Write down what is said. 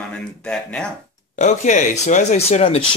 On that now. Okay, so as I said on the